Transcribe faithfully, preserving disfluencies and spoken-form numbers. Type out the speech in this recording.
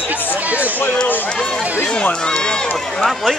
Big one early, but not late.